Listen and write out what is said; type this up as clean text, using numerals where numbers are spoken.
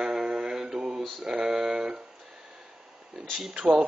Those cheap 12